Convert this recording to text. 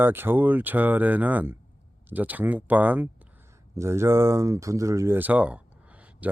겨울철에는 이제 작목반 이제 이런 분들을 위해서 이제